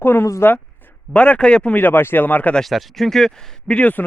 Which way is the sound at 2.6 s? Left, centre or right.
Centre.